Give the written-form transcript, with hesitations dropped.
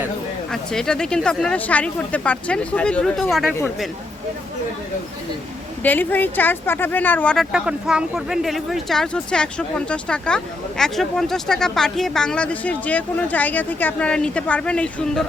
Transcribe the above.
আচ্ছা, এটাতে কিন্তু আপনারা শাড়ি করতে পারছেন। খুবই দ্রুত অর্ডার করবেন, ডেলিভারি চার্জ পাঠাবেন আর অর্ডারটা কনফার্ম করবেন। ডেলিভারি চার্জ হচ্ছে 150 টাকা। 150 টাকা পাঠিয়ে বাংলাদেশের যে কোনো জায়গা থেকে আপনারা নিতে পারবেন এই সুন্দর।